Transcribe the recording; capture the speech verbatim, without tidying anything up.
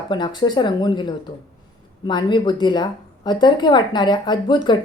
आपण अक्षरशः रंगून गेलो होतो. मानवी बुद्धीला अतर्क्य वाटणाऱ्या अद्भुत घटना.